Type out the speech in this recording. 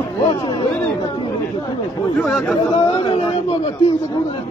Hoće jednoga ti.